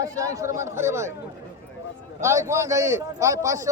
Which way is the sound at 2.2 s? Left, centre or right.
Centre.